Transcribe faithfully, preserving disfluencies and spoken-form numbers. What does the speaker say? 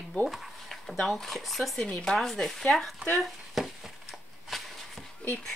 Beau. Donc, ça, c'est mes bases de cartes. Et puis,